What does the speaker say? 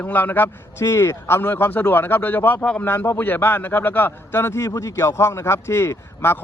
ของเรานะครับที่อำนวยความสะดวกนะครับ โดยเฉพาะพ่อกำนันพ่อผู้ใหญ่บ้านนะครับ แล้วก็เจ้าหน้าที่ผู้ที่เกี่ยวข้องนะครับที่มา